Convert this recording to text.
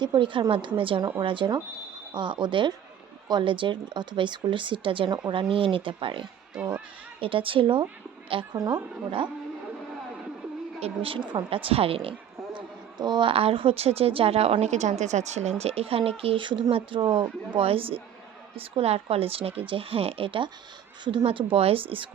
পরীক্ষার মাধ্যমে যেন ওরা যেন ওদের কলেজের অথবা স্কুলের সিটটা যেন ওরা নিয়ে নিতে পারে। তো এটা ছিল, এখনও ওরা এডমিশন ফর্মটা ছাড়েনি। তো আর হচ্ছে যে যারা অনেকে জানতে চাচ্ছিলেন যে এখানে কি শুধুমাত্র বয়েজ স্কুল আর কলেজ নাকি, যে হ্যাঁ, এটা শুধুমাত্র বয়েজ স্কুল।